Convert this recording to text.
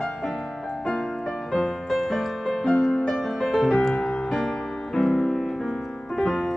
(no speech)